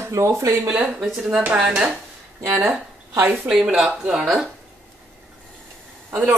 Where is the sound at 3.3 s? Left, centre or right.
Centre.